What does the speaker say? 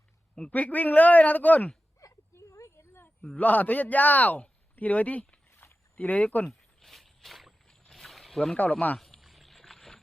มึงควิกวิ่งเลยนะทุกคน รอตัวยาวๆที่เลยที่เลยทุกคน เผื่อมันเข้าหลบมา